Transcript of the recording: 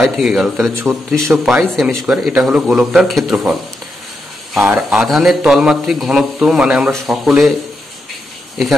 থেকে গেল, তাহলে 3600 পাই সেমি স্কোয়ার, এটা হলো গোলকটার ক্ষেত্রফল। আর আধানের তলমাত্রিক ঘনত্ব মানে আমরা সকলে এখানে